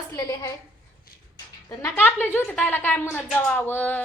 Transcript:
बसलेले आहे. तर नका आपल्या ज्योती ताईला काय म्हणत जावावं.